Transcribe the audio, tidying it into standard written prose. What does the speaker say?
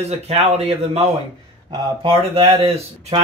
Physicality of the mowing. Part of that is trying